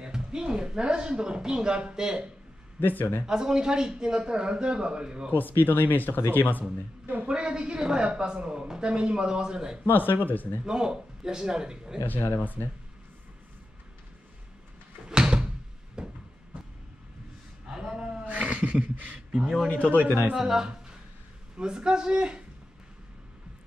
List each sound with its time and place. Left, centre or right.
0.0 s speech: centre
2.8 s speech: left
3.3 s a man's voice: centre
5.3 s speech: left
7.2 s a man's voice: right
9.8 s speech: left
10.6 s a man's voice: right
15.0 s door: right
16.0 s a sound: right
17.6 s a sound: centre
18.2 s speech: right
19.4 s a man's voice: centre
19.7 s speech: left
20.3 s a man's voice: centre